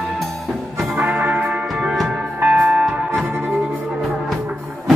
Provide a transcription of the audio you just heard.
(no speech)